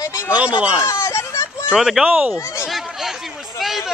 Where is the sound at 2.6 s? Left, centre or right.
Centre.